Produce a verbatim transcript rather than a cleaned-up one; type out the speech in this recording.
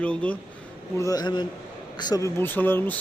Oldu. Burada hemen kısa bir bursalarımız.